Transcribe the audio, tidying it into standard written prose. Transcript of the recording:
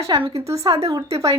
আমি কিন্তু ছাদে উঠতে পারি।